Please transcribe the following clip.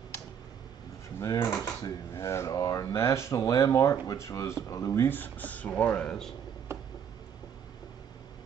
From there, let's see, we had our national landmark, which was Luis Suarez.